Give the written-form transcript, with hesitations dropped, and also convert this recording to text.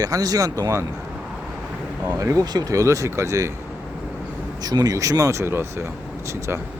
1시간 동안 7시부터 8시까지 주문이 60만 원씩 들어왔어요. 진짜.